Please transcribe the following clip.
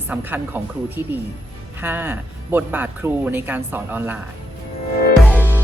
สำคัญของครูที่ดี 5. บทบาทครูในการสอนออนไลน์